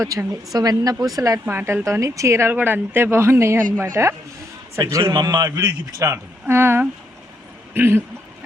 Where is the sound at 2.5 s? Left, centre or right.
Right.